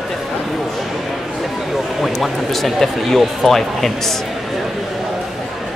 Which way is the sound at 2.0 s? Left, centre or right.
Centre.